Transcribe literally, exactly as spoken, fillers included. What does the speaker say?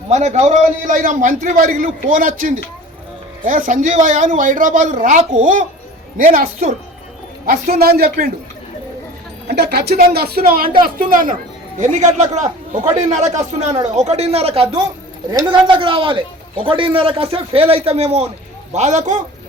మన గౌరవనీయులైన మంత్రివర్యులు ఫోన్ వచ్చింది, ఏ సంజీవయ్య నువ్వు హైదరాబాద్ రాకు, నేను వస్తు వస్తున్నా అని చెప్పిండు. అంటే ఖచ్చితంగా వస్తున్నావు అంటే వస్తున్నా అన్నాడు. ఎన్ని గంటలకు రా? ఒకటిన్నరకు వస్తున్నా అన్నాడు. ఒకటిన్నరకు వద్దు, రెండు గంటలకు రావాలి. ఒకటిన్నరకు వస్తే ఫెయిల్ అవుతామేమో అని బాధకు.